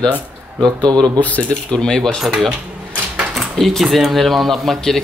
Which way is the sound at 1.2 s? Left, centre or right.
Left.